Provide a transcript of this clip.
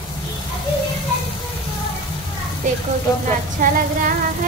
देखो कितना अच्छा लग रहा है।